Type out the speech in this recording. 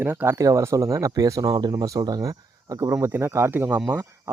கார்த்திகா வர சொல்லுங்கள், நான் பேசணும் அப்படின்ற மாதிரி சொல்கிறாங்க. அதுக்கப்புறம் பார்த்தீங்கன்னா கார்த்திக் அவங்க அம்மா.